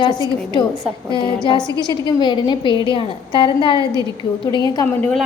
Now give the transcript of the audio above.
ജാസി ഗിഫ്റ്റോ, ജാസിക്ക് ശരിക്കും വേടനെ പേടിയാണ്, തരം താഴാതിരിക്കൂ തുടങ്ങിയ കമൻറ്റുകൾ.